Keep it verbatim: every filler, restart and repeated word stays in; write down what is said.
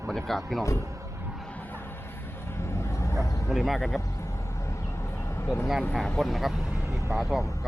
บรรยากาศพี่น้อง อ่ะวันนี้มากันครับ เพื่อนร่วมงานหาคนนะครับมีป๋าท่อง